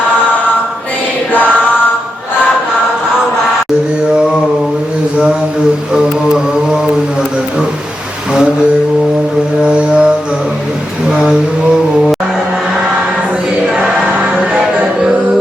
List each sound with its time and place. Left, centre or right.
9.6 s music: centre
13.7 s music: centre